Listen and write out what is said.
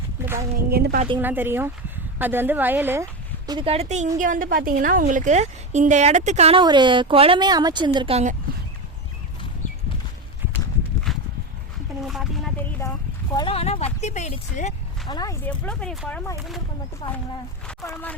இந்த பாருங்க, இங்கேருந்து பார்த்தீங்கன்னா தெரியும், அது வந்து வயல். இதுக்கு அடுத்து இங்கே வந்து பார்த்தீங்கன்னா உங்களுக்கு இந்த இடத்துக்கான ஒரு குளமே அமைச்சிருந்துருக்காங்க. இப்போ நீங்கள் பார்த்தீங்கன்னா தெரியுதா, குளம் ஆனால் வத்தி போயிடுச்சு. ஆனால் இது எவ்வளோ பெரிய குளமா இருந்திருக்குன்னு மட்டும் பாருங்களேன். குளமா.